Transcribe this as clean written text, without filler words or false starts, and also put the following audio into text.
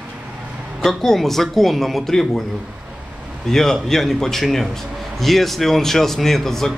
Какому законному требованию я не подчиняюсь? Если он сейчас мне этот закон